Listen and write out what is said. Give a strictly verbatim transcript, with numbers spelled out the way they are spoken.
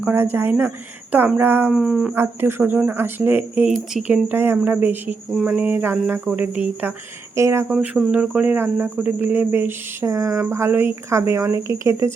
করা যায় না। তো আমরা আত্মীয় স্বজন আসলে এই চিকেনটাই আমরা বেশি মানে রান্না করে দিই। তা এরকম সুন্দর করে রান্না করে দিলে বেশ ভালোই খাবে, অনেকে খেতে।